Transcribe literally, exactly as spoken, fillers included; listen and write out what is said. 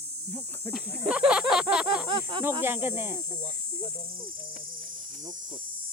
นกยางกันแน่ นกกด